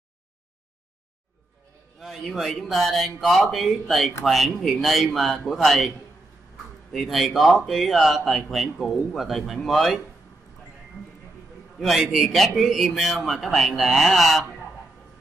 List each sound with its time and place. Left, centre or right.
2.0 s a man's voice: centre
6.9 s a man's voice: centre
11.8 s a man's voice: centre